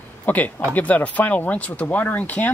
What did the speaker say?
Okay, I'll give that a final rinse with the watering can.